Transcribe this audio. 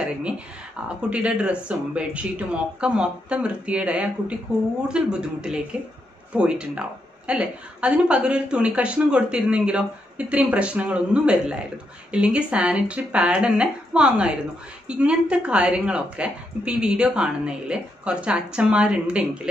ഇറങ്ങി ആ കുട്ടിയുടെ ഡ്രസ്സും ബെഡ്ഷീറ്റും ഒക്കെ മൊത്തം വൃത്തികേടായി ആ കുട്ടി കൂടുതൽ ബുദ്ധിമുട്ടിലേക്ക് പോയിട്ടുണ്ടാവും അല്ലേ? അതിന് പകരം ഒരു തുണി കഷ്ണം കൊടുത്തിരുന്നെങ്കിലോ ഇത്രയും പ്രശ്നങ്ങളൊന്നും വരില്ലായിരുന്നു. ഇല്ലെങ്കിൽ സാനിറ്ററി പാഡ് തന്നെ വാങ്ങായിരുന്നു. ഇങ്ങനത്തെ കാര്യങ്ങളൊക്കെ ഇപ്പം ഈ വീഡിയോ കാണുന്നതിൽ കുറച്ച് അച്ഛന്മാരുണ്ടെങ്കിൽ.